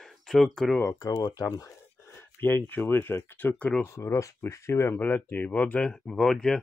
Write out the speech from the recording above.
Cukru, około tam 5 łyżek cukru rozpuściłem w letniej wodzie.